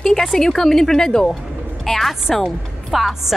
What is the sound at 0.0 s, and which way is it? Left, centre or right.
A woman's voice, centre.